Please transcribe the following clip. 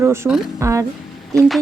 রসুন আর 3 থেকে